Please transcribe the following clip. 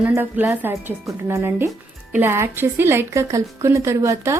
1.5 glass add చేసుకుంటున్నానండి. ఇలా add చేసి లైట్గా కలుపుకున్న తర్వాత.